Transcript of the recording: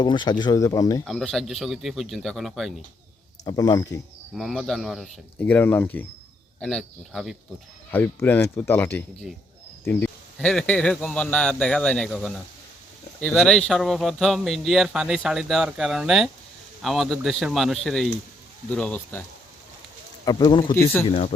কোনো সাহায্য সহযোগিতা পাননি? আমরা সাহায্য সহযোগিতা পর্যন্ত এখনো পাইনি। আপনার নাম কি? মোহাম্মদ আনোয়ার হোসেন। এই গ্রামের নাম কি? এনায়েতপুর, হাবিবপুর। হাবিবপুর, এনায়েতপুর, তালাটি। জি। তিনটি। এরকম বন্যা আর দেখা যায় না কখনো। এবারেই সর্বপ্রথম ইন্ডিয়ার পানি ছাড়ি দেওয়ার কারণে আমাদের দেশের মানুষের এই দুরবস্থা। আপনার কোনো ক্ষতি হয়েছে কিনা?